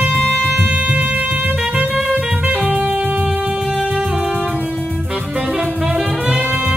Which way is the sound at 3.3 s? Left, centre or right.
Centre.